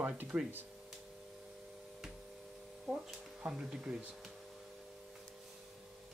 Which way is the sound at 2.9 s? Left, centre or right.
Centre.